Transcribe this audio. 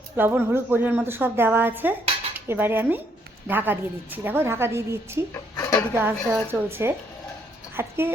লবণ হলুদ পরিমাণ মতো সব দেওয়া আছে। এবারে আমি ঢাকা দিয়ে দিচ্ছি। দেখো ঢাকা দিয়ে দিচ্ছি, এদিকে আঁচ দেওয়া চলছে। আজকে।